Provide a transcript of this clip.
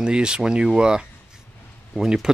These when you put